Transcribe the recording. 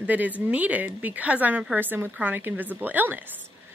That is needed because I'm a person with chronic invisible illness.